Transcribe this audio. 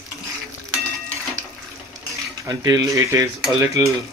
until it is a little